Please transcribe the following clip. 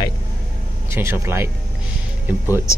Change of light input.